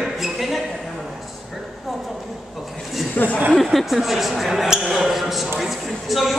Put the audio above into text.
You okay, Nick? That number hurt? No, it's okay. Okay. I'm sorry. So you.